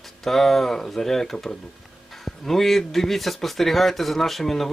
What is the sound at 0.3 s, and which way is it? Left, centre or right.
Speech, centre.